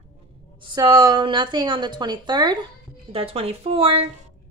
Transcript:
So nothing on the 23rd, the 24th.